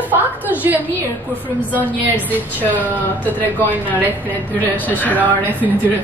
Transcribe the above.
Në fakt është gjë e mirë kur frymëzon njerëzit që të tregojnë rrethin e tyre shoqëror, rrethin e tyre.